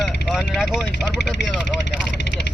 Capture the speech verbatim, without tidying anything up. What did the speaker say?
ওখানে রাখো, এই শরবতটা দিয়ে দাও সবাইকে।